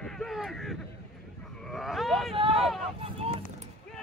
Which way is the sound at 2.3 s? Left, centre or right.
Right.